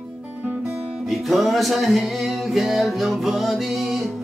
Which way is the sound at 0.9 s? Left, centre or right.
Centre.